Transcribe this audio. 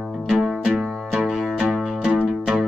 (no speech)